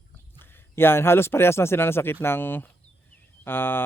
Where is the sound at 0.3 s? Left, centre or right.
Left.